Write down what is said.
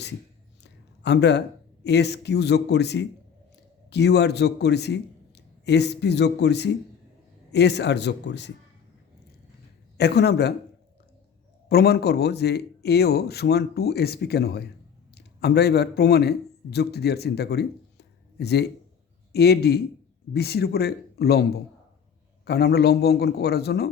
আমরা SQ যোগ করেছি, QR যোগ করেছি, SP যোগ করেছি, SR যোগ করেছি। এখন আমরা প্রমাণ করব যে এও সমান 2SP কেন হয়। আমরা এবার প্রমাণে যুক্তি দেওয়ার চিন্তা করি যে এডি বিসির উপরে লম্ব, কারণ আমরা লম্ব অঙ্কন করার জন্য।